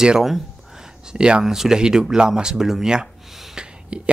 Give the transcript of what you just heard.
Jerome yang sudah hidup lama sebelumnya.